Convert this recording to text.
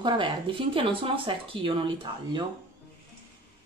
Ancora verdi, finché non sono secchi io non li taglio.